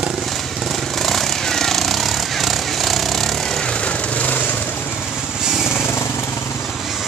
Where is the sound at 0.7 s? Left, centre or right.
Centre; by 4.6 s left.